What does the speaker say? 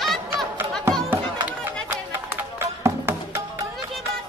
っと、また落ちたところになっちゃいました。続けます。